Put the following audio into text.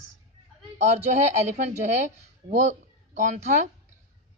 और जो है एलिफेंट जो है वो कौन था?